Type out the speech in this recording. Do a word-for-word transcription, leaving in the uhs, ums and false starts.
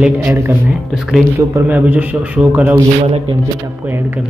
Add करना है। तो स्क्रीन के ऊपर मैं अभी जो शो, शो कर रहा हूँ ये वाला टेम्पलेट आपको ऐड करना।